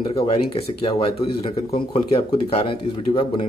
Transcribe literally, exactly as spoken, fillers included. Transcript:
अंदर का वायरिंग कैसे किया हुआ है। तो इस ढक्कन को हम खोल के आपको दिखा रहे हैं, तो इस वीडियो को आप बने।